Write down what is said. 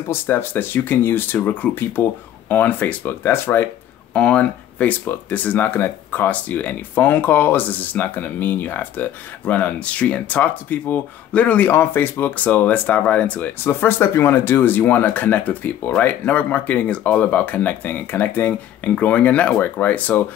Steps that you can use to recruit people on Facebook. That's right, on Facebook. This is not going to cost you any phone calls. This is not going to mean you have to run on the street and talk to people, literally on Facebook. So let's dive right into it. So the first step you want to do is you want to connect with people, right? Network marketing is all about connecting and connecting and growing your network, right? So